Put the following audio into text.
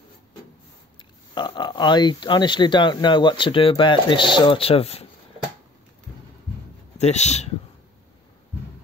I honestly don't know what to do about this sort of this.